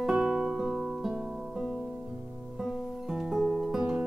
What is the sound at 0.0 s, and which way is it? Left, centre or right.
Music, centre.